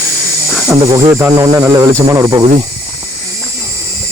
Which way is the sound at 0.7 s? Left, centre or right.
Right.